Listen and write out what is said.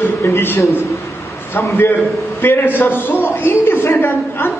Conditions, somewhere parents are so indifferent and